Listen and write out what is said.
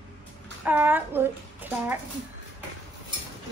I look cracked.